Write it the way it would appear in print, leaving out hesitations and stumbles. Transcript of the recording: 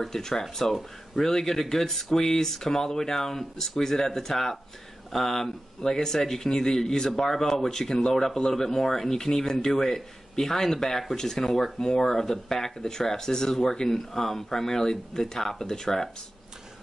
The trap. So really get a good squeeze, come all the way down, squeeze it at the top. Like I said, you can either use a barbell, which you can load up a little bit more, and you can even do it behind the back, which is going to work more of the back of the traps. This is working primarily the top of the traps.